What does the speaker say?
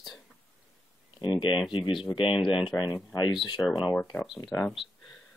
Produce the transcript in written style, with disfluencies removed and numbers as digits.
In games, you use it for games and training. I use the shirt when I work out sometimes.